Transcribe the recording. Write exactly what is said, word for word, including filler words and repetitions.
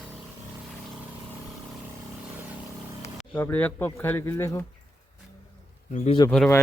તો આપણે એક પપ ખાલી કરી લેખો, બીજો ભરવા.